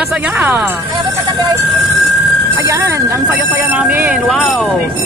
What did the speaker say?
Saya. Ayan, ang saya-saya namin. Wow.